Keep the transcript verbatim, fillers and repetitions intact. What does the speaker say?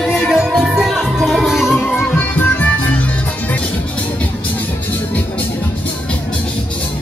Llegando de amor.